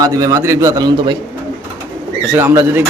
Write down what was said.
মাদি ভাই, মাদির একটু আতালেন তো ভাই। দর্শক আমরা যদি।